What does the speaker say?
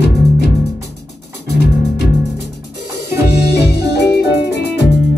(no speech)